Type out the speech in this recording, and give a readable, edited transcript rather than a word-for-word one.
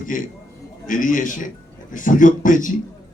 থেকে বেরিয়ে এসে একটা সুযোগ পেয়েছি।